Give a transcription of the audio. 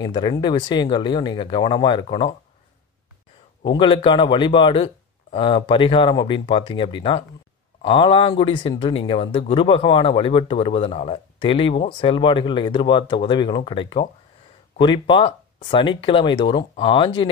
இந்த ரெண்டு விஷயங்கள்லையும் நீங்கள் கவனமாக இருக்கணும். உங்களுக்கான வழிபாடு பரிகாரம் அப்படின்னு பார்த்தீங்க அப்படின்னா, ஆலாங்குடி சென்று நீங்கள் வந்து குரு பகவானை வழிபட்டு வருவதனால தெளிவும் செயல்பாடுகளில் எதிர்பார்த்த உதவிகளும் கிடைக்கும். குறிப்பாக சனிக்கிழமை தோறும் ஆஞ்சநேயர்.